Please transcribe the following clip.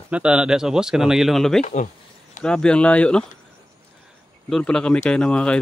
Nata na diha sa ubos kanang nagilong ang lubi. Oh. Grabe ang layo, no. Doon pala kami kaya na mga.